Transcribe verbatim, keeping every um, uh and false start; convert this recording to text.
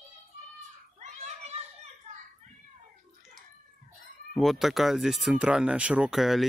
Вот такая здесь центральная широкая аллея.